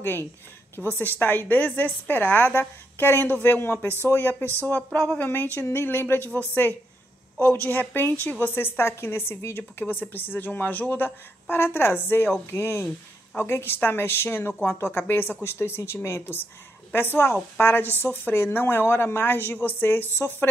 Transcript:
Alguém que você está aí desesperada, querendo ver uma pessoa e a pessoa provavelmente nem lembra de você. Ou de repente você está aqui nesse vídeo porque você precisa de uma ajuda para trazer alguém, alguém que está mexendo com a tua cabeça, com os teus sentimentos. Pessoal, para de sofrer, não é hora mais de você sofrer.